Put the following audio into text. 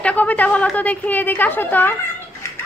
একটা কবিতা বলো তো দেখি, এদিকে আসো তো।